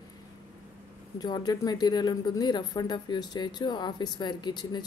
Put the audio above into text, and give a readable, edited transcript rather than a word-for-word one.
Georgette material ఉంటుంది. Rough and tough use చేయొచ్చు. Office వేర్కి చిన్న.